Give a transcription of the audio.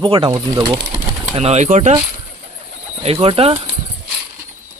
কটা মতন দেবো। কেন এই কটা, এই কটা।